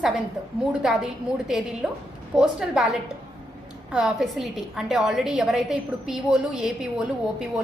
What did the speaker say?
7th 3 తేదీల్లో postal ballot facility, అంటే already ఎవరైతే ఇప్పుడు పీఓలు, ఏపీఓలు, ఓపీఓలు.